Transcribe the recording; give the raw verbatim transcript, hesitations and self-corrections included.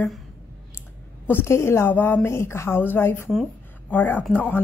उसके अलावा मैं एक हाउस वाइफ हूँ और अपना।